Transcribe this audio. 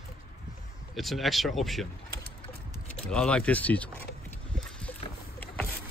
It's an extra option. But I like this seat.